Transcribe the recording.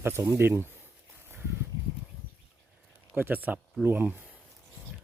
ผสมดิน ก็จะสับรวม